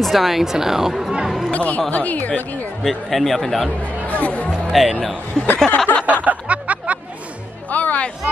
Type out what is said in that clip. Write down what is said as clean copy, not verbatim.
Dying to know. Hold on, hold on, hold on. Looky here, looky here. Wait, pan me up and down. Hey, no. All right.